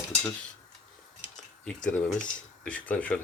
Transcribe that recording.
Tüz. İlk denememiz ışıktan şöyle.